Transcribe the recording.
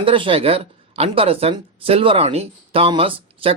Chandrasekhar, Anbarasan, Selvarani, Thomas,